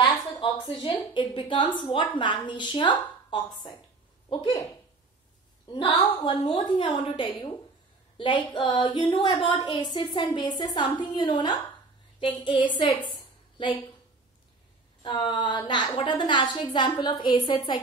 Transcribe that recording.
With oxygen, it becomes what? Magnesium oxide. Okay. Now, one more thing I want to tell you. Like, you know about acids and bases, something you know na? Like acids, like, what are the natural example of acids? I